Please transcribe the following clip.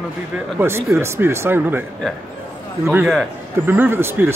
Will be a bit underneath Well, it's the speed of sound, isn't it? Yeah. Oh, yeah. They've been moving at the speed of